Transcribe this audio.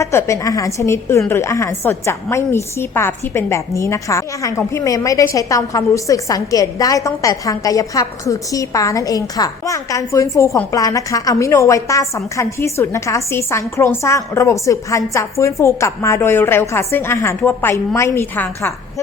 ถ้าเกิดเป็นอาหารชนิดอื่น หรืออาหารสดจะไม่มีขี้ปลาที่เป็นแบบนี้นะคะอาหารของพี่เมย์ไม่ได้ใช้ตามความรู้สึกสังเกตได้ตั้งแต่ทางกายภาพคือขี้ปลานั่นเองค่ะระหว่างการฟื้นฟูของปลานะคะอะมิโนไวต้าสำคัญที่สุดนะคะ สีสันโครงสร้างระบบสืบพันธุ์จะฟื้นฟูกลับมาโดยเร็วค่ะ ซึ่งอาหารทั่วไปไม่มีทางค่ะ